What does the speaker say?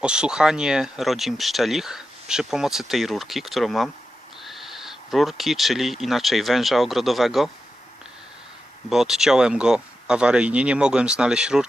Osuchanie rodzin pszczelich przy pomocy tej rurki, którą mam. Rurki, czyli inaczej węża ogrodowego, bo odciąłem go awaryjnie, nie mogłem znaleźć rurki.